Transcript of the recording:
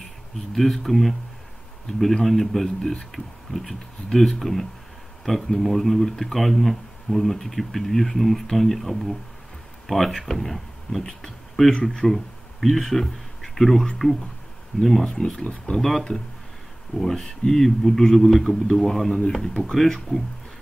З дисками, зберігання без дисків. Значить, з дисками так не можна вертикально, можна тільки в підвішеному стані або пачками. Значить, пишуть, що більше 4 штук нема смисла складати. Ось. І дуже велика буде вага на нижню покришку.